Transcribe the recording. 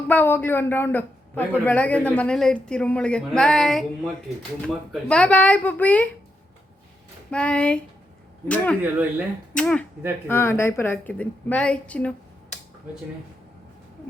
ಬಾ, ಹೋಗ್ಲಿ ಒಂದು ರೌಂಡು. ಪಾಪ, ಬೆಳಗ್ಗೆಯಿಂದ ಮನೇಲೇ ಇರ್ತೀವಿ ರೂಮೊಳಗೆ. ಬಾಯ್. ಗುಮ್ಮಕ್ಕಿ ಗುಮ್ಮಕ್ಕಿ. ಬಾಯ್ ಬಾಯ್ ಪಪ್ಪಿ, ಬಾಯ್. ಇದಾಕಿದೆಯಲ್ವಾ ಇಲ್ಲೇ? ಇದಾಕಿದೆಯಾ? ಹಾಂ, ಡೈಪರ್ ಹಾಕಿದ್ದೀನಿ. ಬಾಯ್ ಚಿನ್ನು. ಚಿನ್ನಿ.